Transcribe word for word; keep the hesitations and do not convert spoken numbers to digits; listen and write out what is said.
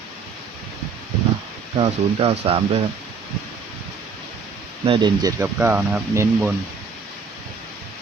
เก้าศูนย์เก้าสามด้วยครับ ได้เด่นเจ็ดกับเก้านะครับ เน้นบน